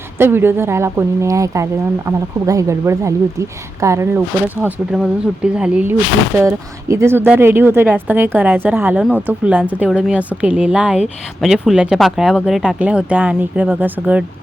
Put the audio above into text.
तर व्हिडिओ धरायला कोणी नाही आहे, कारण आम्हाला खूप घाई गडबड झाली होती, कारण लवकरच हॉस्पिटलमधून सुट्टी झालेली होती. तर इथे सुद्धा रेडी होतं, जास्त काही करायचं राहिलं नव्हतं फुलांचं, तेवढं मी असं केलेलं आहे, म्हणजे फुलाच्या पाकळ्या वगैरे टाकल्या होत्या. आणि इकडे बघा सगळं.